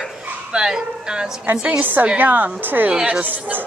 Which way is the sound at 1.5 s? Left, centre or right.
Right.